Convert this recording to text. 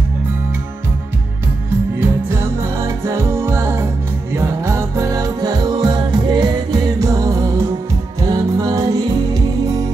Ia tamaʻa taua, ia ʻāparau taua, e te mau tamariʻi.